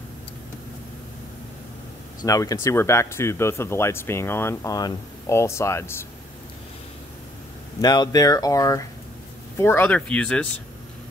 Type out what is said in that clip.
So now we can see we're back to both of the lights being on on all sides. Now there are four other fuses.